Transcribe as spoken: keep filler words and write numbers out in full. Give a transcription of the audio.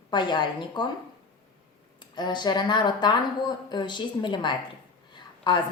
Паяльником. Ширина ротангу шість міліметрів. А